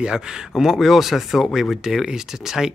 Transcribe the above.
And what we also thought we would do is to take